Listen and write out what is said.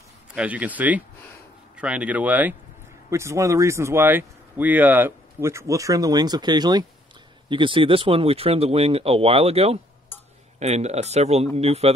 As you can see, trying to get away, which is one of the reasons why we'll trim the wings occasionally. You can see this one, we trimmed the wing a while ago, and several new feathers.